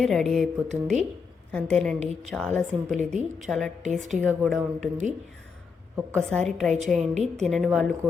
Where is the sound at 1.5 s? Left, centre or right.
Centre.